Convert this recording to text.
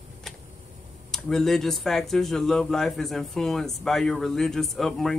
Religious factors. Your love life is influenced by your religious upbringing.